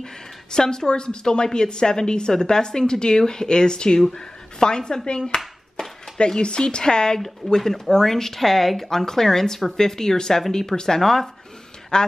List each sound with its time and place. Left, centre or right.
0.0 s a woman's voice: left
7.2 s speech: centre
8.8 s speech: centre
11.9 s a woman's voice: left